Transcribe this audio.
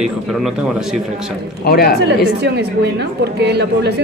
Dijo, pero no tengo la cifra exacta. Ahora, Entonces la atención es buena porque la población.